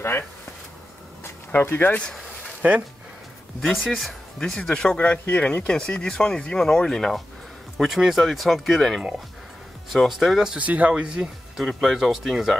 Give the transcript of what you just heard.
Right. Okay guys, and this is the shock right here, and you can see this one is even oily now, which means that it's not good anymore. So stay with us to see how easy to replace those things are.